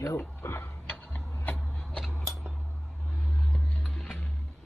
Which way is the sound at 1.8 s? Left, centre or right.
Centre.